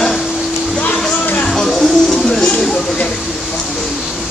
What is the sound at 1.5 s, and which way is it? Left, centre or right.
Music, centre.